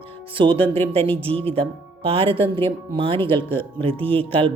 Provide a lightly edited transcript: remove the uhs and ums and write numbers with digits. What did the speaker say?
സ്വാതന്ത്ര്യം തന്നെ ജീവിതം, പാരതന്ത്ര്യം മാനികൾക്ക് മൃതിയേക്കാൾ.